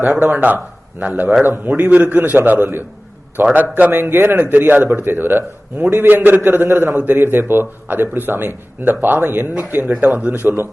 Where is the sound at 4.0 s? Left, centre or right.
Right.